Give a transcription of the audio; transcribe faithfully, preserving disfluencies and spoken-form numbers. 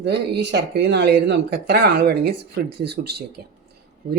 ഇത് ഈ ശർക്കരയും നാളികേരം നമുക്ക് എത്ര നാൾ വേണമെങ്കിൽ ഫ്രിഡ്ജിൽ സൂക്ഷിച്ച് വെക്കാം. ഒരു.